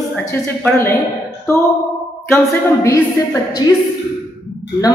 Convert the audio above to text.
अच्छे से पढ़ लें तो कम से कम 20 से 25।